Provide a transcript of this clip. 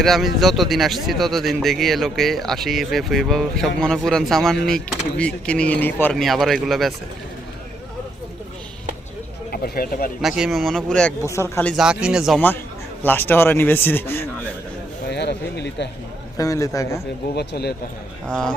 আমি যতদিন আসছি ততদিন দেখি এ লোকে আসি সব মনে পুরান সামান নি কিনি কিনি পর নিয়ে আবার এগুলো বেচে। নাকি আমি মনে পুরো এক বছর খালি যা কিনে জমা লাস্টে হরা নি বেশি। ফ্যামিলি থাকে। বউ বাচ্চা লেতা।